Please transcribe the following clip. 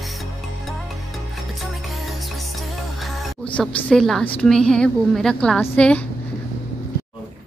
वो सबसे लास्ट में है, वो मेरा क्लास है।